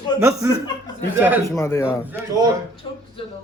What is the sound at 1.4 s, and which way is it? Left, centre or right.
Speech, centre.